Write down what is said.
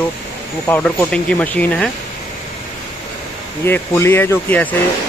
वो powder coating की machine है। ये एक पुली है जो कि ऐसे।